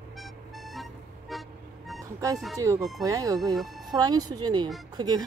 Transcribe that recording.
가까이서 찍으니까 고양이가 거의 호랑이 수준이에요. 크기가.